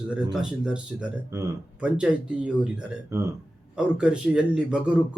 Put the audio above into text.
ಇದ್ದಾರೆ, ತಹಶೀಲ್ದಾರ್ಸ್ ಇದ್ದಾರೆ, ಪಂಚಾಯಿತಿಯವರಿದ್ದಾರೆ. ಅವ್ರು ಕರೆಸಿ ಎಲ್ಲಿ ಬಗರು.